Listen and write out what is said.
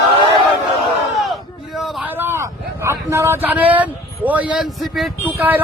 প্রিয় ভাইরা, আপনারা জানেন ওই এনসিপির টুকাই।